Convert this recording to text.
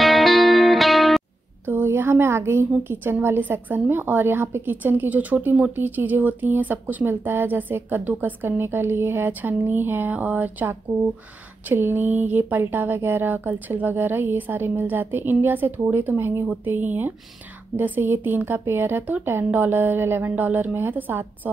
तो यहाँ मैं आ गई हूँ किचन वाले सेक्शन में और यहाँ पे किचन की जो छोटी मोटी चीज़ें होती हैं सब कुछ मिलता है, जैसे कद्दूकस करने के लिए है, छन्नी है और चाकू, छिलनी, ये पलटा वगैरह, कलछुल वगैरह, ये सारे मिल जाते हैं। इंडिया से थोड़े तो महंगे होते ही हैं। जैसे ये 3 का पेयर है तो $10 $11 में है, तो 700।